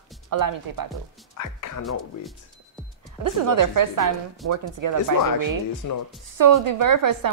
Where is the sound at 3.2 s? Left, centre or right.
Right.